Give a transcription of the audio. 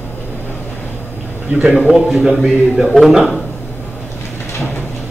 You can be the owner.